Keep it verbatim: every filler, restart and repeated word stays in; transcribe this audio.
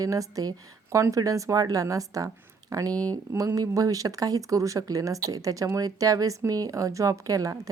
नसते, कॉन्फिडन्स वाढला नसता आणि मग मी भविष्यात काहीच करू शकले नसते. त्याच्यामुळे त्यावेळेस मी जॉब केला.